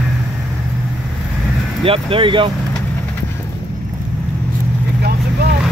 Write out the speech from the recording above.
Yep, there you go. Here comes the ball.